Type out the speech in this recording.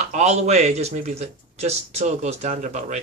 All the way, just maybe just till it goes down to about right.